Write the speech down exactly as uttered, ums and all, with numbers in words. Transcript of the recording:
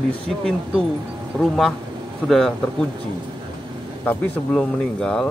Kondisi pintu rumah sudah terkunci, tapi sebelum meninggal.